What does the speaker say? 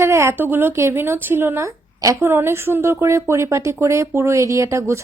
এতগুলো কেবিনও ছিল না। এখন অনেক সুন্দর করে পরিপাটি করে পুরো এরিয়াটা।